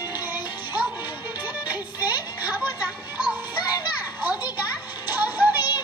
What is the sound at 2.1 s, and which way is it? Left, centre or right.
Music, right.